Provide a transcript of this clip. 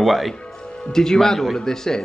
Away. Did you add all of this in?